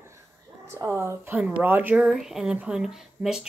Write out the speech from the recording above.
Putting Roger and then putting Mr.